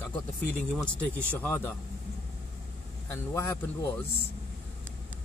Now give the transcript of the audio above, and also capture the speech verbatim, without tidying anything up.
I got the feeling he wants to take his Shahada. And what happened was,